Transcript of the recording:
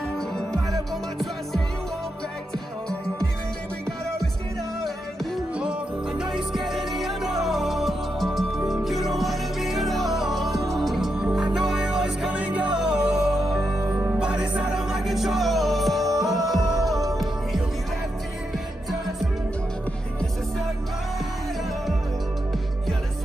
Fight up on my trust and you won't back down. Even if we gotta risk it all right now. I know you're scared of the unknown. You don't wanna be alone. I know I always come and go, but it's out of my control. You'll be left in the dust, and it's just stuck right up. Yeah, the